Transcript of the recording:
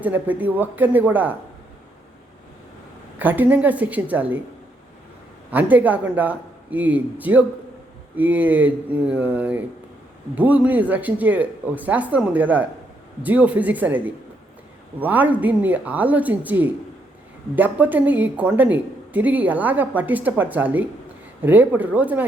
ప్రతి ఒక్కరిని కూడా కఠినంగా శిక్షించాలి. అంతేకాకుండా ఈ భూమిని రక్షించే ఒక శాస్త్రం ఉంది కదా, జియోఫిజిక్స్ అనేది, వాళ్ళు దీన్ని ఆలోచించి దెబ్బతిన్న ఈ కొండని తిరిగి ఎలాగ పటిష్టపరచాలి, రేపటి రోజున.